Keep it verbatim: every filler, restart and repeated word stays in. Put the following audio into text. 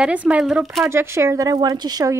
That is my little project share that I wanted to show you.